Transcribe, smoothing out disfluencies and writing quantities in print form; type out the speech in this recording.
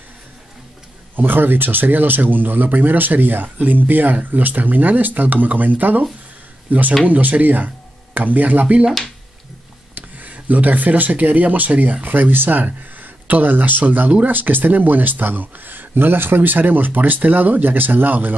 O mejor dicho, sería lo segundo. Lo primero sería limpiar los terminales, tal como he comentado. Lo segundo sería cambiar la pila. Lo tercero que haríamos sería revisar todas las soldaduras que estén en buen estado. No las revisaremos por este lado, ya que es el lado de los